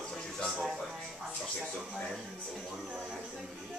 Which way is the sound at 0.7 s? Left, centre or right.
Centre.